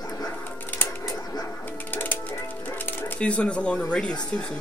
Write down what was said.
See, this one has a longer radius too, so you